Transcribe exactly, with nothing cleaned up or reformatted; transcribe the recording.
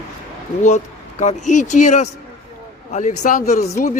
Вот, как и Тирас, Александр Зубин.